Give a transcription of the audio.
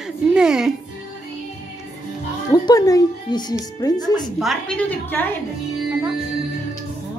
Ναι. Ου Παναγία, this is princess. Μπάρμπι τούτη ποια είναι;